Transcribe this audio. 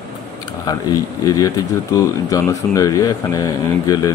আর এই এরিয়াটি যেহেতু জনশূন্য এরিয়া, এখানে গেলে।